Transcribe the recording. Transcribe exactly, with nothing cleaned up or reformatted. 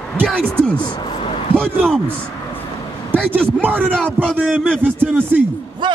Gangsters, hoodlums. They just murdered our brother in Memphis, Tennessee.